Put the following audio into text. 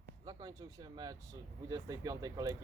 Zakończył się mecz 25. kolejki.